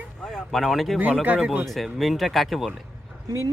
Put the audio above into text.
মানে অনেকেই ফলো করে বলছে মিনটা কাকে বলে? মিন।